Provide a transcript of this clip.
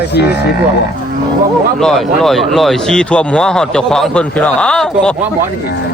104 ท่วมหัวฮอดเจ้าของเพิ่นพี่น้องเอ้า หัวหมอนี่